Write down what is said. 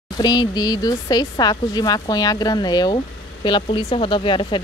Apreendidos 6 sacos de maconha a granel pela Polícia Rodoviária Federal.